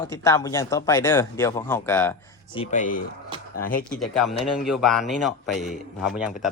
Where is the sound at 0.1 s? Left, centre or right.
Centre.